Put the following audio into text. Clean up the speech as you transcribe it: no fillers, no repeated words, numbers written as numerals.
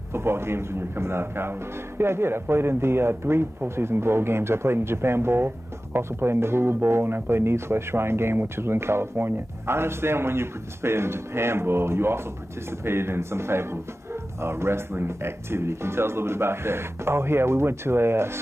Football games when you were coming out of college? Yeah, I did. I played in the three postseason bowl games. I played in the Japan Bowl, also played in the Hulu Bowl, and I played in the East West Shrine game, which was in California. I understand when you participated in the Japan Bowl, you also participated in some type of wrestling activity. Can you tell us a little bit about that? Oh, yeah, we went to a